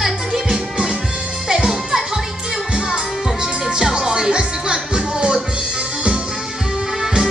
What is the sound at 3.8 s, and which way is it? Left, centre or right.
Music, centre.